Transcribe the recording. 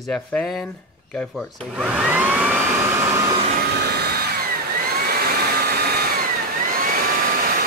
Is our fan. Go for it, CJ.